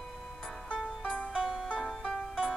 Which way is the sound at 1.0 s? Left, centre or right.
Left.